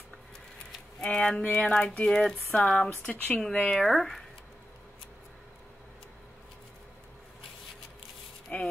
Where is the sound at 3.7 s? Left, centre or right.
Centre.